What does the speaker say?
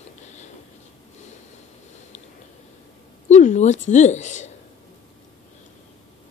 Ooh, what's this?